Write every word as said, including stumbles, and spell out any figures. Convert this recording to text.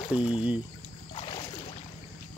Di.